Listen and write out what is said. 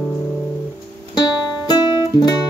(no speech)